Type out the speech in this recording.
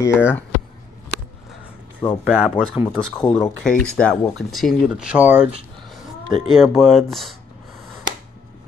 Here. Little bad boys come with this cool little case that will continue to charge the earbuds.